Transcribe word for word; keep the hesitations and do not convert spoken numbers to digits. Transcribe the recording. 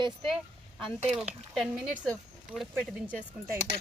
వేస్తే అంతే, ten minutes ఉడకపెట్టి దించేసుకుంటే అయిపోతుంది.